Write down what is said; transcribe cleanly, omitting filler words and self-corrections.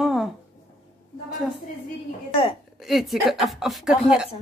Давай быстрее зверинник. Эти, как они,